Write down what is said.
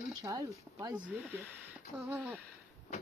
Включают по зепе.